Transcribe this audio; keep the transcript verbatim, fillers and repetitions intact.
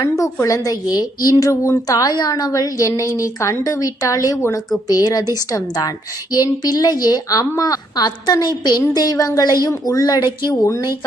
அன்பு குழந்தையே, இன்று உன் தாயானவள் என்னை நீ கண்டுவிட்டாலே உனக்கு பேரதிர்ஷ்டம்தான். என் பிள்ளையே, அம்மா அத்தனை பெண் தெய்வங்களையும் உள்ளடக்கி உன்னை.